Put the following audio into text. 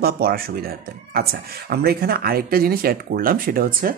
বা পড়ার সুবিধার্থে। আচ্ছা, আমরা এখানে আরেকটা জিনিস অ্যাড করলাম, সেটা হচ্ছে